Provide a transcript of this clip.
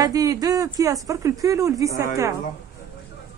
هذه deux pièces برك، ال pull والفيستا تاعو.